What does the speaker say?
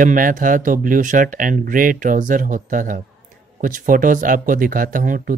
जब मैं था तो blue shirt and grey trouser होता था। कुछ फ़ोटोज़ आपको दिखाता हूँ।